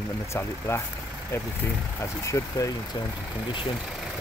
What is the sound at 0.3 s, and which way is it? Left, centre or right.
Speech, left.